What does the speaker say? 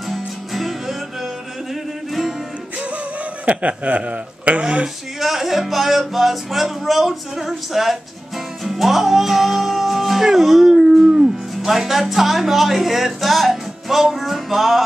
She got hit by a bus where the roads intersect. Whoa! Like that time I hit that motorbike.